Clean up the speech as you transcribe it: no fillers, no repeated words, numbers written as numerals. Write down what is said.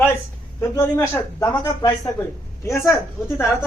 Price ফেব্রুয়ারি মাসে ধামাকা price থাকবে, ঠিক আছে? অতি তাড়াতাড়ি।